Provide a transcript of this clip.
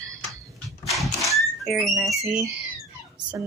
Very messy. Some